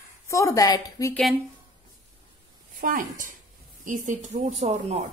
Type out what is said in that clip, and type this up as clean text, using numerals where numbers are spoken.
For that, we can find is it roots or not.